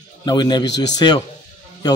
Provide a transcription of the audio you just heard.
Na wĩna ĩvuso ĩseo.